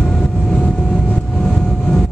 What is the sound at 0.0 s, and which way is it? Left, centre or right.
Vehicle, left.